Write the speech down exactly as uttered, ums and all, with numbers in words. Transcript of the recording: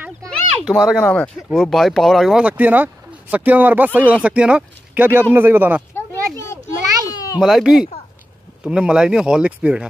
तुम्हारा क्या नाम है? वो भाई पावर आ गया, सकती है ना, सकती है तुम्हारे पास, सही बताना, सकती है ना? क्या पिया तुमने, सही बताना। मलाई। मलाई पी तुमने? मलाई नहीं, हॉर्लिक्स पी रखा।